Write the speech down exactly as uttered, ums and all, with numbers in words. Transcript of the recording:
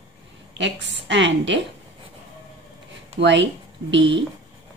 X and Y be.